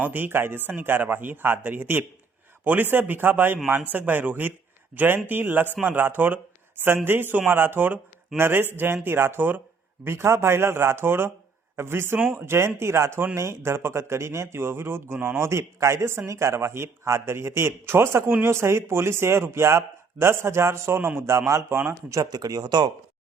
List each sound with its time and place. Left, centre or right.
0.0 s speech: right
10.0 s speech: right
15.4 s speech: right
16.3 s speech: right